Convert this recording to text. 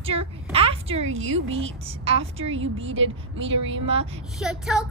After you beated Midorima. Shotoko.